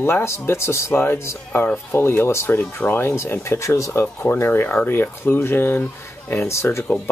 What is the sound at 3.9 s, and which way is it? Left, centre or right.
Speech, left.